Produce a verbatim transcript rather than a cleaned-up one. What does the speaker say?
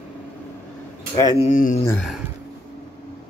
Rennes.